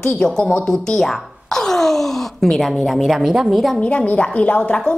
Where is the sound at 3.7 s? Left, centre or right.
Left.